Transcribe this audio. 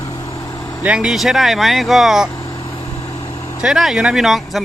แรงดีใช้ได้ไหมก็ ใช้ได้อยู่นะพี่น้องสำ